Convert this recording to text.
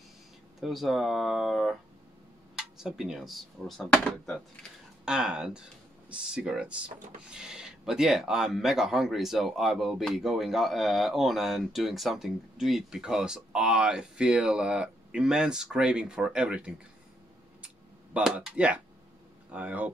Those are champigons or something like that. And cigarettes. But yeah, I'm mega hungry, so I will be going on and doing something to eat because I feel immense craving for everything. But yeah, I hope.